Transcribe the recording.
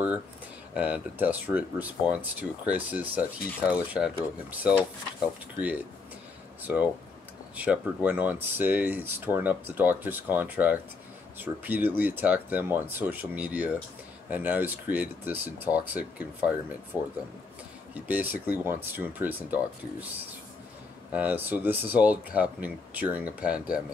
And a desperate response to a crisis that he, Tyler Shandro, himself helped create. So, Shepherd went on to say he's torn up the doctor's contract, he's repeatedly attacked them on social media, and now he's created this toxic environment for them. He basically wants to imprison doctors. So this is all happening during a pandemic.